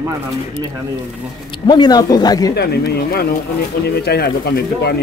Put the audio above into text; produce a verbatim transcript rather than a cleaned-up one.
Mami na-atụza gị. Ndị a na-eme ihe ma na onye onye mechaa ihe abịakwa mepekwa.